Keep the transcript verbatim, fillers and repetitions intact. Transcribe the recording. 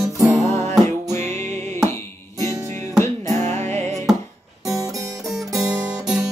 Fly away into the night.